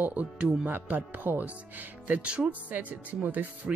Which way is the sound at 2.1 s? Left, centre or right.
Centre.